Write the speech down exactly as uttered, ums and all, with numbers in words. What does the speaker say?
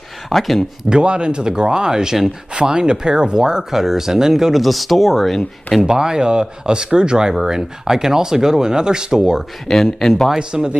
I can go out into the garage and find a pair of wire cutters and then go to the store and, and buy a, a screwdriver. And I can also go to another store and, and buy some of these.